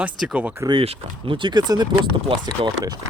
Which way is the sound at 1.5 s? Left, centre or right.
Right.